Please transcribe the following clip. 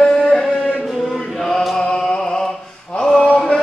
Alleluia.